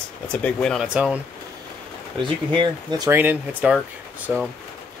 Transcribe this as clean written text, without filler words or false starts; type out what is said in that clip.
That's a big win on its own. But as you can hear, it's raining, it's dark, so.